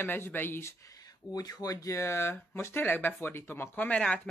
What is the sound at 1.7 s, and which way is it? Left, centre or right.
Speech, left.